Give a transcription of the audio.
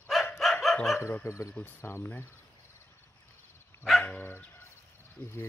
क्वार्टरों के बिल्कुल सामने। और ये।